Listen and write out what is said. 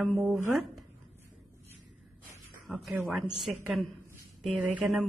Move it. Okay, 1 second. There, they're gonna.